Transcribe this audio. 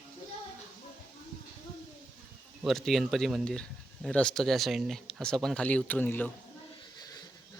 वरती गणपती मंदिर, रस्ता त्या साईडने, असं पण खाली उतरून इलो.